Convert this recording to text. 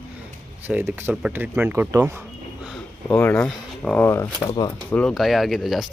So ಇದಕ್ಕೆ ಸ್ವಲ್ಪ treatment ಕೊಟ್ಟು ಹೋಗೋಣ. ಪಾಪ ಫುಲ್ಲು ಗಾಯ ಆಗಿದೆ ಜಾಸ್ತಿ.